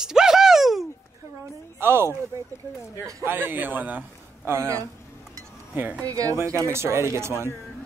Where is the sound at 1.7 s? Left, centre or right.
Right.